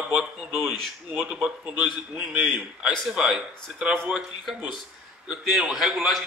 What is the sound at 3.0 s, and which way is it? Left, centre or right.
A man's voice, centre.